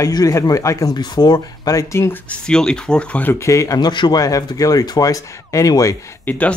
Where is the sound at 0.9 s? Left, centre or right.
Left.